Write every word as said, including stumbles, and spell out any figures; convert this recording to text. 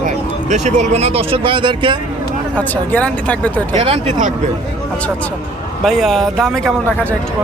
বেশি বলবো না দর্শক ভাইদেরকে। আচ্ছা, গ্যারান্টি থাকবে তো এটা? গ্যারান্টি থাকবে। আচ্ছা আচ্ছা ভাই, দামে কেমন রাখা যায় একটু?